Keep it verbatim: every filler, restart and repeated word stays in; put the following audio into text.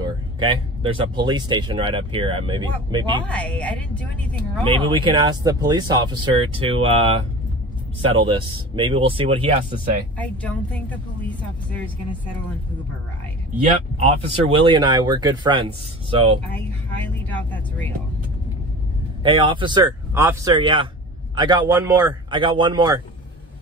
Okay, there's a police station right up here. Uh, maybe, What, maybe. Why? I didn't do anything wrong. Maybe we can ask the police officer to uh, settle this. Maybe we'll see what he has to say. I don't think the police officer is gonna settle an Uber ride. Yep, Officer Willie and I, we're good friends. So I highly doubt that's real. Hey, officer, officer, yeah. I got one more. I got one more.